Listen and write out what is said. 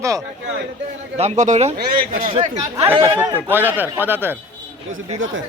দাম কত এটা? 170। কয় দাঁতের? কয় দাঁতের? দুই দাঁতের।